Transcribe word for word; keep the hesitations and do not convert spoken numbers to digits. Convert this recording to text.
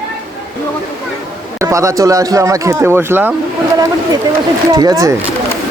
পাতা চলে আসলো, আমরা খেতে বসলাম। ঠিক আছে।